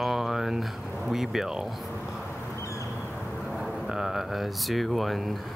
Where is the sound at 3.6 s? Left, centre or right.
Centre.